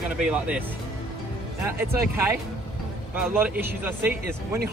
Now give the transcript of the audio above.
Going to be like this. Now it's okay, but a lot of issues I see is when you